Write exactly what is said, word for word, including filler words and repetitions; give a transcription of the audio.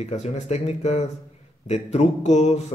Explicaciones técnicas, de trucos.